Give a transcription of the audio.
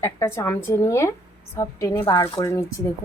একটা চামচে নিয়ে সব টেনে বার করে নিচ্ছি দেখুন।